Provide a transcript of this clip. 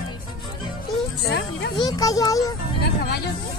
Sí, caballo. Mira, caballos.